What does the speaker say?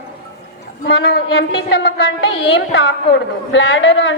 మనం empty stomach అంటే ఏం తాగకూడదు. బ్లాడర్.